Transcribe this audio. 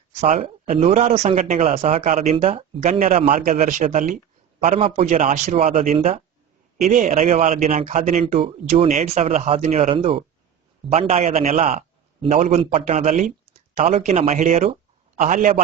ನೂರಾರು ಸಂಘಟನೆಗಳ ಸಹಕಾರದಿಂದ, ಗಣ್ಯರ ಮಾರ್ಗದರ್ಶನದಲ್ಲಿ, ಪರಮ ಪೂಜ್ಯರ ಆಶೀರ್ವಾದದಿಂದ ಇದೇ ರವಿವಾರ ದಿನಾಂಕ 18 ಜೂನ್ 2017ರಂದು ಬಂಡಾಯದ ನೆಲ ನವಲಗುಂದ ಪಟ್ಟಣದಲ್ಲಿ ತಾಲೂಕಿನ ಮಹಿಳೆಯರು ಅಹಲ್ಯಾಬಾಯಿ.